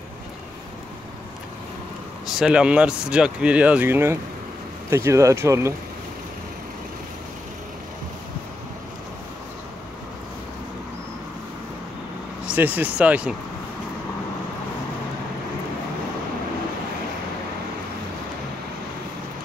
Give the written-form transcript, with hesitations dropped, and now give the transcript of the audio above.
Selamlar, sıcak bir yaz günü Tekirdağ Çorlu. Sessiz sakin.